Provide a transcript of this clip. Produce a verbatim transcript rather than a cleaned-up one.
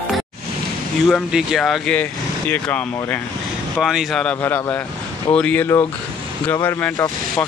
U M T के आगे ये काम हो रहे हैं, पानी सारा भरा हुआ है और ये लोग गवर्नमेंट ऑफ।